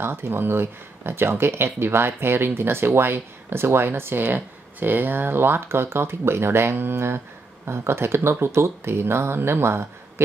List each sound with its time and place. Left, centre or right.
0.0 s speech: right